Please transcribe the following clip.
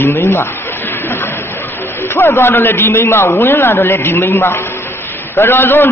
မိန်းမ ထွက်သွားတော့လေဒီမိန်းမ ဝင်လာတော့လေဒီမိန်းမ ကတော်ဆုံး။